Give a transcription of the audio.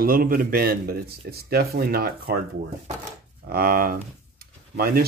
A little bit of bend, but it's definitely not cardboard. My